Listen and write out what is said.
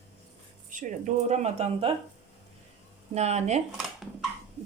Şöyle doğramadan da nane.